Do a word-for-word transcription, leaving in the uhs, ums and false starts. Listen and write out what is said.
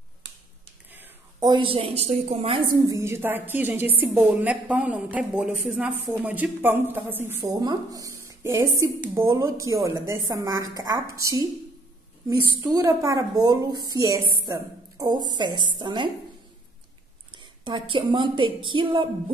Oi, gente, tô aqui com mais um vídeo, tá aqui, gente, esse bolo, não é pão não, tá é bolo, eu fiz na forma de pão, tava sem forma. E é esse bolo aqui, olha, dessa marca Apti, mistura para bolo fiesta, ou festa, né? Tá aqui, mantequila.